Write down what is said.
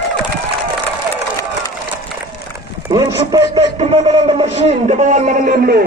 Ngin shu peit beit kumno ka long ka machine kaba wan na ka Mylliem.